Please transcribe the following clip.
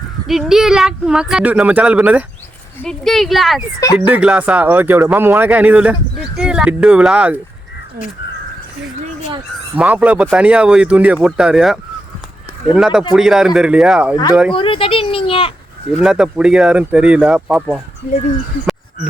டிட்டி lock மக்கள். டிட்டு, நம்ம channel பேர் என்னது? டிட்டி கிளாஸ். டிட்டு கிளாஸா? Okay okay. மாமா, உனக்கா நீ சொல்லு. டிட்டு. டிட்டு விலாக். மாப்பிள்ளை இப்போ தனியாக போய் தூண்டியை போட்டாரு. என்னத்த பிடிக்கிறாருன்னு தெரியலையா இந்த வரைக்கும். ஒரு தடி நீங்க. என்னத்த பிடிக்கிறாருன்னு தெரியல, பார்ப்போம்.